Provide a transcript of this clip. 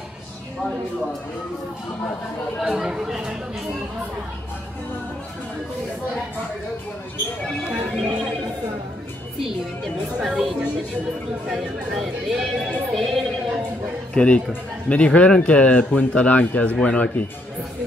Sí, vendemos parrilla, tenemos punta de anca de res, de cerdo. Qué rico. Me dijeron que punta de anca es bueno aquí.